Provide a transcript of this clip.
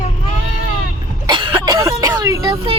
उलट.